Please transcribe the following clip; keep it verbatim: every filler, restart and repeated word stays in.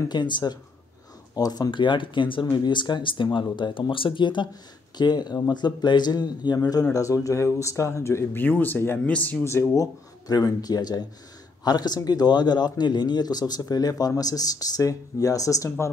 Cancer और pancreatic cancer में भी इसका इस्तेमाल होता है। तो मकसद ये था कि मतलब फ्लैजिल या मेट्रोनिडाजोल जो है उसका जो एब्यूज़ है या मिस यूज़ है वो प्रिवेंट किया जाए। हर किस्म की दवा अगर आपने लेनी है तो सबसे पहले फार्मासिस्ट से या असिस्टेंट।